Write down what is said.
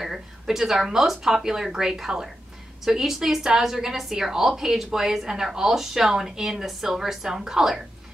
Which is our most popular gray color. So each of these styles you're going to see are all Pageboys, and they're all shown in the Silverstone color.